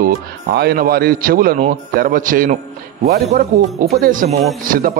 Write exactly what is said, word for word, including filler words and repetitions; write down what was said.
ఆయన వారి చెవులను తెరవచేయును, వారి కొరకు ఉపదేశము సిద్ధప.